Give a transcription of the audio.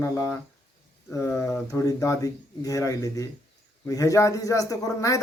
थोडी दादी घ्यायला लागले ते. मग ह्याच्या आधी जास्त करून नाही.